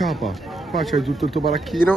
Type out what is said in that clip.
Capa, qua c'hai tutto il tuo baracchino.